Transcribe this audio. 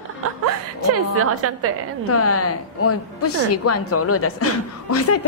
确实好像对。对，我不习惯走路的时候，我在。